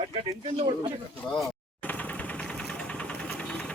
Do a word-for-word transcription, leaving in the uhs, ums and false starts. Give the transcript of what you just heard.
ఇక్కడ.